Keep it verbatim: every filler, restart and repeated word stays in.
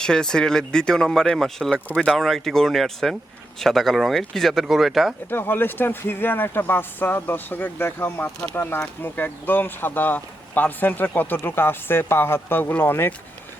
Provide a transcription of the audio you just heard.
সে সিরিয়ালের দ্বিতীয় নম্বরে মার্শাল্লাহ খুবই দারুণ একটি গরু নিয়ে আসছেন, সাদা কালো রঙের। কি জাতের গরু এটা? এটা হলস্টাইন ফিজিয়ান একটা বাচ্চা। দর্শকের দেখাও মাথাটা, নাক মুখ একদম সাদা, পার্সেন্টটা কতটুকু আসছে, পা হাত পা গুলো অনেক।